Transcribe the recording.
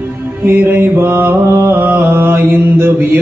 இறைவா, இந்த.